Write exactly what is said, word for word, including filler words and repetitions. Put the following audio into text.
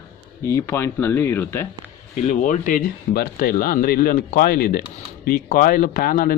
ಈ ಪಾಯಿಂಟ್ನಲ್ಲಿ ಇರುತ್ತೆ. ಇಲ್ಲಿ ವೋಲ್ಟೇಜ್ ಬರ್ತಾ ಇಲ್ಲ. ಅಂದರೆ ಇಲ್ಲಿ ಒಂದು ಕಾಯಿಲ್ ಇದೆ. ಈ ಕಾಯಿಲ್ ಪ್ಯಾನಲಿನ.